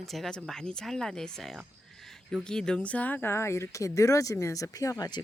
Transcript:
제가 좀 많이 잘라냈어요. 여기 능소화가 이렇게 늘어지면서 피어가지고.